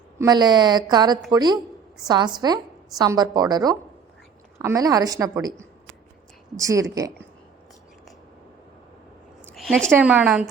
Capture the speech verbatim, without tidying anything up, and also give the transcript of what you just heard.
ಆಮೇಲೆ ಖಾರದ ಪುಡಿ, ಸಾಸಿವೆ, ಸಾಂಬಾರು ಪೌಡರು, ಆಮೇಲೆ ಅರಿಶಿನ ಪುಡಿ, ಜೀರಿಗೆ. ನೆಕ್ಸ್ಟ್ ಏನು ಮಾಡೋಣ ಅಂತ.